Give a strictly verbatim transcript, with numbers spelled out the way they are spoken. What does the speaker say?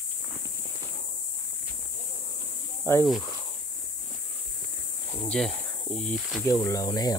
아이고, 이제 이쁘게 올라오네요.